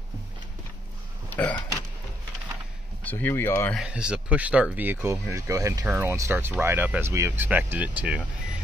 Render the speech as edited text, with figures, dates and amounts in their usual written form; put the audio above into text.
So here we are. This is a push start vehicle. Just go ahead and turn it on. Starts right up as we expected it to.